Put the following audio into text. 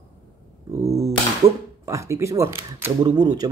Tipis bor, terburu-buru. Coba.